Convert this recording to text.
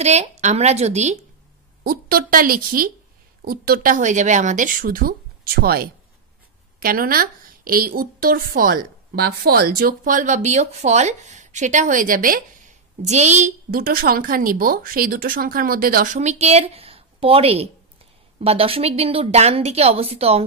আমরা যদি উত্তরটা লিখি, উত্তরটা হয়ে যাবে আমাদের শুধু 6, কেননা এই উত্তর ফল বা ফল, যোগফল বা বিয়োগ ফল, সেটা হয়ে যাবে যেই দুটো সংখ্যা নিব সেই দুটো সংখ্যার মধ্যে দশমিকের পরে বা দশমিক বিন্দুর ডান দিকে অবস্থিত।